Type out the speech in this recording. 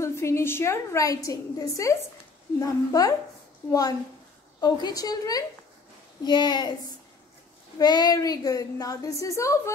Finish your writing. This is number 1. Okay, children? Yes. Very good. Now this is over.